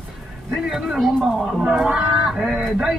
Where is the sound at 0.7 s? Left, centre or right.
Centre.